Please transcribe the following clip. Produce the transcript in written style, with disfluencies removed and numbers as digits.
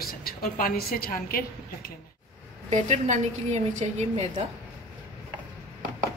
और पानी से छान के रख लेना है। बैटर बनाने के लिए हमें चाहिए मैदा।